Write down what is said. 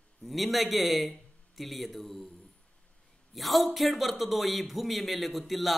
ನಿನಗೆ ತಿಳಿಯದು. ಯಾವ ಕೇಡು ಬರ್ತದೋ ಈ ಭೂಮಿಯ ಮೇಲೆ ಗೊತ್ತಿಲ್ಲ.